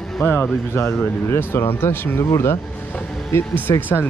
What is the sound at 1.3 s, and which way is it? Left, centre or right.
Speech, left.